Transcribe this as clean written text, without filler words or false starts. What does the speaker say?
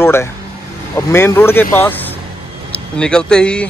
Road है। अब main road के पास निकलते ही।